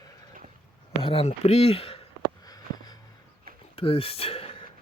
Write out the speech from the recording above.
Гран-при. То есть.